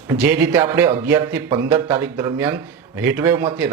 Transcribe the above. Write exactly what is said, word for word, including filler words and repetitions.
જે રીતે આપણે અગિયારથી પંદર તારીખ દરમિયાન હીટવેવમાંથી.